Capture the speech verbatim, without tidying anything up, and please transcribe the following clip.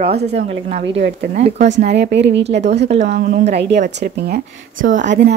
ப்ராசஸை உங்களுக்கு நான் வீடியோ எடுத்திருந்தேன். Because நிறைய பேர் வீட்டில் தோசைக்கல் வாங்கணுங்கிற ஐடியா வச்சுருப்பீங்க. ஸோ அதனால.